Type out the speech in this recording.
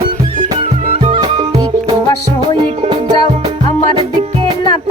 একটু আসো একটু যাও, আমার দিকে না।